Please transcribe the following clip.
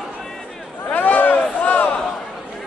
Героям слава!